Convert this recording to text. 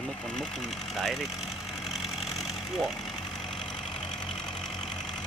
Mình múc mình đẩy đi. Wow.